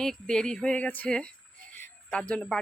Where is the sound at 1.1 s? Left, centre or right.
Centre.